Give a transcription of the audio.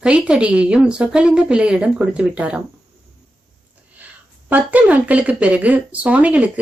கைத்தடியையும் சொக்கலிங்க பிள்ளையரிடம் கொடுத்து விட்டாராம். 10 நாட்களுக்கு பிறகு சுவாமிகளுக்கு